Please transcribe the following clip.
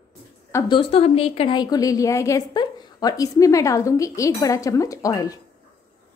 अब दोस्तों हमने एक कढ़ाई को ले लिया है गैस पर और इसमें मैं डाल दूंगी 1 बड़ा चम्मच ऑयल।